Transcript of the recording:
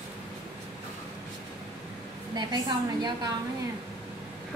Đẹp hay không là do con đó nha.